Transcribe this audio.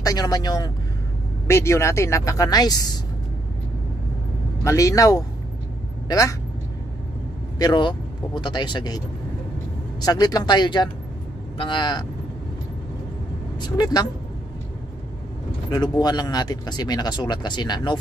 Nyo naman yung video natin, napaka-nice. Malinaw. Diba? Pero pupunta tayo sa gate. Saglit lang tayo dyan. Mga saglit lang. Lulubuhan lang natin kasi may nakasulat kasi na no.